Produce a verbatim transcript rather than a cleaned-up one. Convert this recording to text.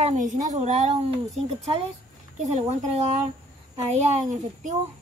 La medicina sobraron cien quetzales que se le voy a entregar a ella en efectivo.